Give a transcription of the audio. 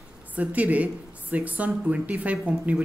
ସେଥିରେ section 25 company.